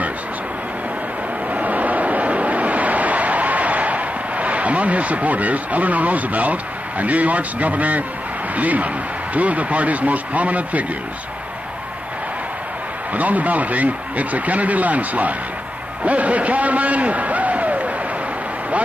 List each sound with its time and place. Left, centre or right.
1.5 s vehicle: right
8.5 s speech: right
13.1 s a man's voice: right